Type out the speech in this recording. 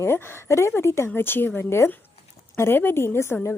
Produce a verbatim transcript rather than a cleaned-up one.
ரேவதி தங்கச்சியை வந்து ரேவதின்னு சொன்ன.